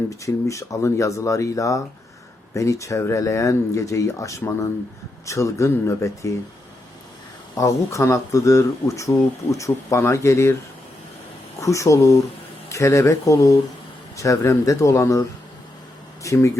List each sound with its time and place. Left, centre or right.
0.1 s speech: left
7.5 s speech: left
11.6 s speech: left